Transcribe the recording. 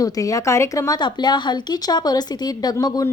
होते. या कार्यक्रमात आपल्या हलकीच्या परिस्थितीत डगमगून.